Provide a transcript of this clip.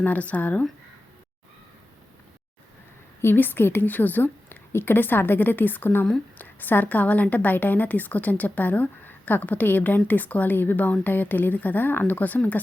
Sir. ఇవి skating shoes. ఇక్కడే sir దగ్గరే తీసుకున్నాము. సార్ కావాలంటే బయట అయినా తీసుకోవచ్చని చెప్పారు. కాకపోతే ఏ బ్రాండ్ తీసుకోవాలి, ఏవి బాగుంటాయో తెలియదు కదా, అందుకోసం ఇంకా.